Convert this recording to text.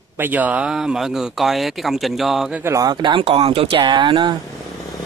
Bây giờ mọi người coi cái công trình do cái đám con ông cháu cha nó.